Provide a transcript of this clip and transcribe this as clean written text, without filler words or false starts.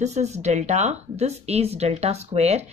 This is delta, this is delta square.